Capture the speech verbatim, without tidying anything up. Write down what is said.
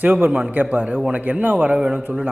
சிவபெருமான் கேட்பார், உனக்கு என்ன வர வேணும்னு சொல்லி.